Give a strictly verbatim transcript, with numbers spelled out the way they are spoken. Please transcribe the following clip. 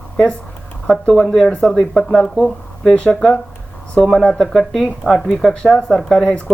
S, ಹತ್ತು ಒಂದು ಎರಡು ಸಾವಿರದ ಇಪ್ಪತ್ನಾಲ್ಕು. ಪ್ರೇಷಕ ಸೋಮನಾಥ ಕಟ್ಟಿ, ಆಟ್ವಿ ಕಕ್ಷಾ, ಸರ್ಕಾರಿ ಹೈಸ್ಕೂಲ್.